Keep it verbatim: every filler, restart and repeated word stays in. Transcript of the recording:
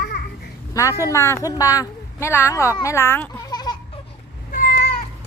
มาขึ้นมาขึ้นมา ไม่ล้างหรอกไม่ล้าง